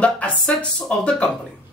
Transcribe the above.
The assets of the company.